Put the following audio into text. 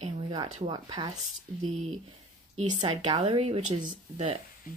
And we got to walk past the East Side Gallery, which is the